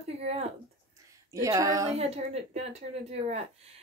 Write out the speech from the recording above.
Figure out that Charlie had got turned into a rat.